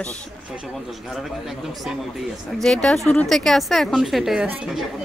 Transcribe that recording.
650। ঘাড়াটা কিন্তু একদম সেম ওইটাই আছে, যেটা শুরু থেকে আছে এখন সেটাই আছে।